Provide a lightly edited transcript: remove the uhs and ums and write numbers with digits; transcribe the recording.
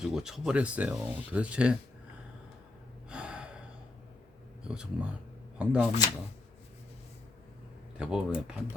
가지고 처벌했어요. 도대체 이거 정말 황당합니다. 대법원의 판단.